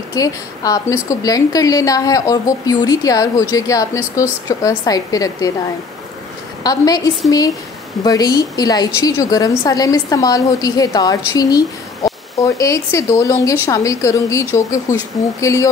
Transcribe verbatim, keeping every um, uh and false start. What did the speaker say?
के आपने इसको ब्लेंड कर लेना है और वो प्यूरी तैयार हो जाएगी। आपने इसको साइड पे रख देना है। अब मैं इसमें बड़ी इलायची जो गरम मसाले में इस्तेमाल होती है, दालचीनी और एक से दो लौंगे शामिल करूँगी जो कि खुशबू के लिए।